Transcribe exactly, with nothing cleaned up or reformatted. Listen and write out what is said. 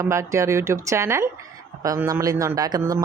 Back to our YouTube channel. അപ്പം നമ്മൾ ഇന്ന് ഉണ്ടാക്കുന്നത്.